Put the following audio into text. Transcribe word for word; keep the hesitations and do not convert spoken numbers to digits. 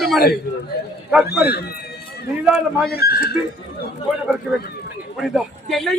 மனைவி கற்பனை, நீதான் இந்த மாங்கனி புசித்து பூஜை பிறக்க வேண்டும். புரியுதா? என்ன?